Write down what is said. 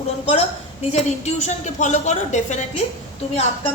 পূরণ করো, নিজের ইনটিউশনকে ফলো করো, ডেফিনেটলি তুমি আপকামিং।